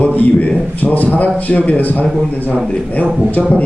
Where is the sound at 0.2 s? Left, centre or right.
Left.